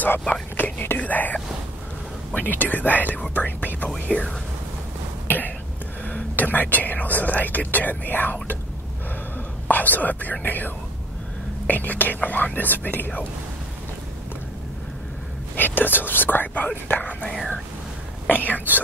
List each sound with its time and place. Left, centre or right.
0.6 s whispering: left
0.9 s speech: left
6.0 s speech: left
9.7 s speech: left
15.5 s speech: left